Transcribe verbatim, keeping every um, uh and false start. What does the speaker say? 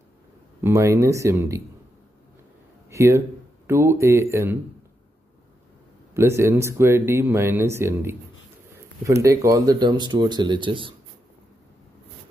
minus M D. Here two A N plus n square d minus N D. If I take all the terms towards L H S,